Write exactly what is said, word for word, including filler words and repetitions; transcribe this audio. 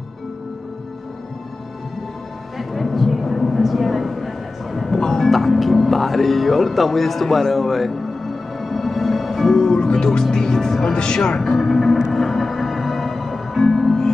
Puta que pariu, olha o tamanho desse tubarão, velho. Oh, look at those teeth on the shark.